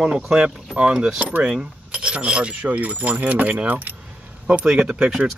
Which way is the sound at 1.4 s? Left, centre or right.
Centre.